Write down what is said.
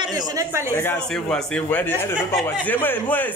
Je n'ai pas les Les gars, c'est vous, c'est vous. Elle ne veut pas voir. Moi,